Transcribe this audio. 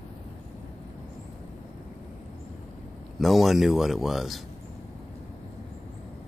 No one knew what it was.